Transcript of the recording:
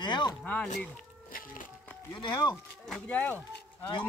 हाँ, लीड। यो ले हो। रुक जाओ। हाँ।